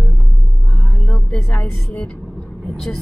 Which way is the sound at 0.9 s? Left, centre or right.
Centre.